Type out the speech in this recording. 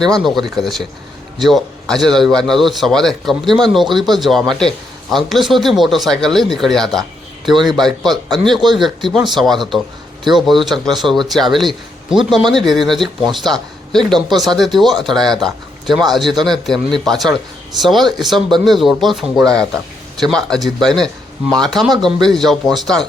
કંપનીમાં નોકરી કરે છે. જેઓ આજે રવિવારના રોજ સવારે કંપનીમાં નોકરી પર જવા માટે અંકલેશ્વરથી મોટરસાયકલ લઈ નીકળ્યા હતા. તેઓની બાઇક પર અન્ય કોઈ વ્યક્તિ પણ સવાર હતો. તેઓ ભરૂચ અંકલેશ્વર વચ્ચે આવેલી ભૂતમામાની ડેરી નજીક પહોંચતા એક ડમ્પર સાથે તેઓ અથડાયા હતા, જેમાં અજીત અને તેમની પાછળ સવાર ઇસમ બંને રોડ પર ફંગોળાયા હતા, જેમાં અજીતભાઈને માથામાં ગંભીર ઇજાઓ પહોંચતા.